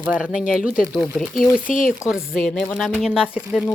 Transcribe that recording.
Повернення, люди добрі. І оцієї корзини, вона мені нафіг не нужна.